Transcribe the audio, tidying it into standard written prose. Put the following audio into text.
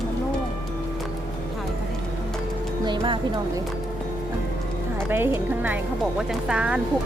มันโล่ง ถ่ายไป เหนื่อยมากพี่น้องเลย ถ่ายไปเห็นข้างในเขาบอกว่าจังซานพวก